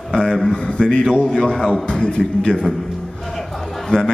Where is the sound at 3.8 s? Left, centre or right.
Left.